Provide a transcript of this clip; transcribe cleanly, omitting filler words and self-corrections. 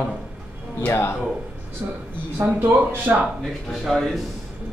Yeah. So, Santosha. Next Sha is.